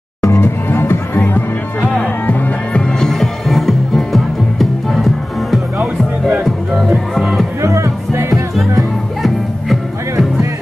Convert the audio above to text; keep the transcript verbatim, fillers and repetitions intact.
Look, I was sitting back from Germany. You know where I'm staying at tonight? I got a tent.